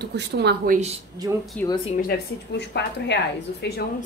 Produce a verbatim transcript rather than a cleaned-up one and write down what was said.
Custa um arroz de um quilo, assim, mas deve ser tipo uns quatro reais. O feijão uns